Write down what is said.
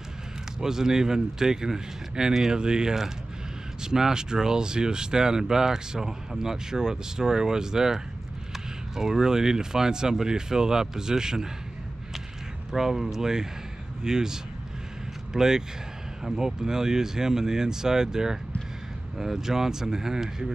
Wasn't even taking any of the smash drills. He was standing back, so I'm not sure what the story was there. But we really need to find somebody to fill that position. Probably use Blake. I'm hoping they'll use him in the inside there. Johnson, he